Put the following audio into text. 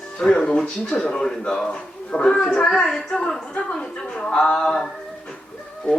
자기야, 너 옷 진짜 잘 어울린다. 잠깐만, 이렇게. 자기야, 이쪽으로 무조건 이쪽으로. 아.